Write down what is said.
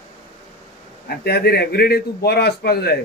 आनी त्या खातीर एवरीडे तूं बरो आसपाक जाय.